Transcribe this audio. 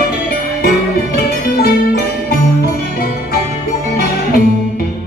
(no speech)